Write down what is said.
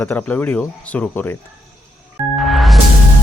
तर आपला व्हिडिओ सुरू करूयात.